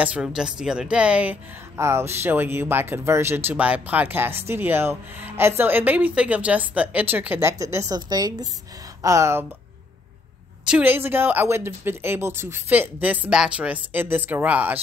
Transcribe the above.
Guest room just the other day, showing you my conversion to my podcast studio. And so it made me think of just the interconnectedness of things. 2 days ago, I wouldn't have been able to fit this mattress in this garage.